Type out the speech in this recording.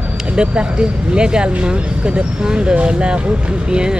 De partir légalement que de prendre la route ou bien.